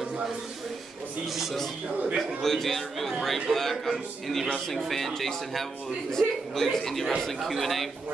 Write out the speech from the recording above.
Concludes the interview with Ray Black. I'm indie wrestling fan Jason Hevel. Concludes Indie Wrestling Q&A.